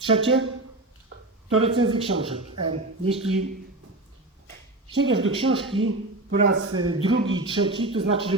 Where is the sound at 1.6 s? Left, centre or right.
Centre.